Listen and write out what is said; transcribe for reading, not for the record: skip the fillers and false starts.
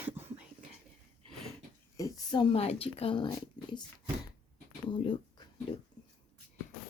Oh my God. It's so magical like this. Oh, look, look.